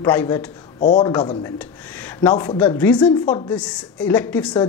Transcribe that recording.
Private or government. Now, the reason for this elective surgery.